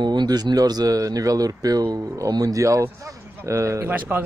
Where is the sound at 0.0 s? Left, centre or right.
Right.